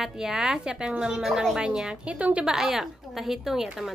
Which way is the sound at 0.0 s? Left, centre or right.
Centre.